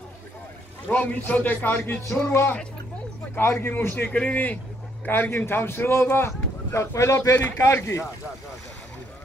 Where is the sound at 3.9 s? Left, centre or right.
Left.